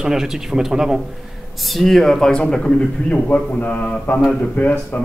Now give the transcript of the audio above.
Énergétique qu'il faut mettre en avant. Si, par exemple, la commune de Pully, on voit qu'on a pas mal de PS, pas